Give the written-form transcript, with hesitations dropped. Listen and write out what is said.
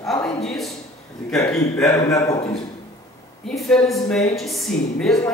Além disso, Que aqui impera o nepotismo. Infelizmente, sim. Mesmo a